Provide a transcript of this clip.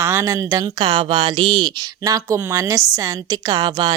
ఆనందం కావాలి, నాకు మనశ్శాంతి కావాలి.